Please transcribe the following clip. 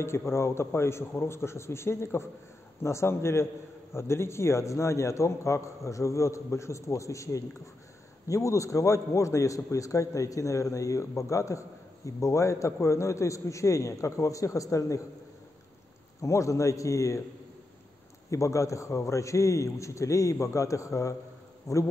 Про утопающих в роскоши священников на самом деле далеки от знания о том, как живет большинство священников. Не буду скрывать, можно, если поискать, найти, наверное, и богатых, и бывает такое, но это исключение, как и во всех остальных. Можно найти и богатых врачей, и учителей, и богатых в любом.